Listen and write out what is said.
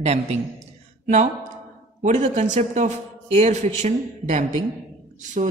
Damping. Now, what is the concept of air friction damping? So